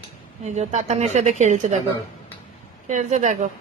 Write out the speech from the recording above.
এই যে তাতানের সাথে খেলছে দেখো, খেলছে দেখো।